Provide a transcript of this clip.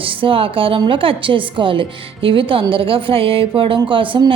ఆకారంలో కట్ చేసుకోవాలి. ఇవి తొందరగా ఫ్రై అయిపోవడం కోసం.